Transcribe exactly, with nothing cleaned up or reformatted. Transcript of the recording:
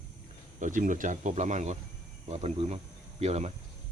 เราจิ้มรสชาติพอประมาณก่อน ว่าเป็นพื้นมั้งเปรี้ยวแล้วไหม